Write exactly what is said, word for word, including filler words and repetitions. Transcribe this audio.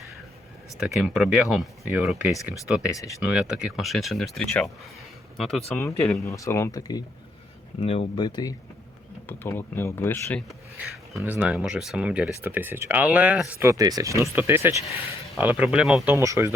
З таким пробігом європейським сто тисяч. Ну, я таких машин ще не зустрічав. Ну, тут в самом деле в нього салон такий не убитий, потолок не обвисший. Ну, не знаю, може, в самом деле сто тисяч. Але сто тисяч. Ну, сто тисяч. Але проблема в тому, що ось.